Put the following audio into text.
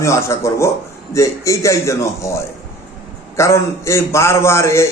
আশা করব যে এইটাই যেন হয়, কারণ এই বারবার।